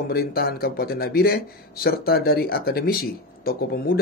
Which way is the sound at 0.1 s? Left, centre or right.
Left.